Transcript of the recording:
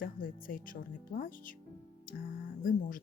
Вдягли цей чорний плащ, ви можете.